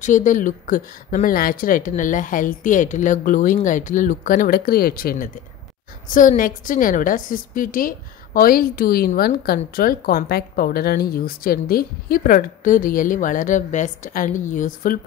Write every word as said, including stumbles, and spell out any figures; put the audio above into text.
ചെയ്ത ലുക്ക് നമ്മൾ നാച്ചുറലായിട്ട് നല്ല ഹെൽത്തി ആയിട്ടുള്ള ഗ്ലോയിങ് ആയിട്ടുള്ള ലുക്കാണ് ഇവിടെ ക്രിയേറ്റ് ചെയ്യുന്നത്. സോ നെക്സ്റ്റ് ഞാനിവിടെ Swiss Beauty oil two in one control compact പൗഡറാണ് യൂസ് ചെയ്യുന്നത്. ഈ പ്രോഡക്റ്റ് റിയലി വളരെ best and useful.